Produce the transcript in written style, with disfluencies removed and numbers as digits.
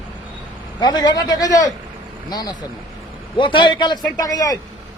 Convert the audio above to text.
কালীঘাটে টাকা যায়? না না স্যার, না। কোথায় কালেকশন টাকা যায়?